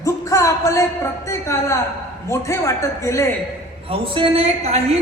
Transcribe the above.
दुःख आपले प्रत्येकाला मोठे वाटत गेले. हौसेने काही.